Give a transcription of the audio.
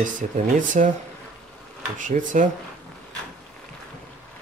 Томится, тушится.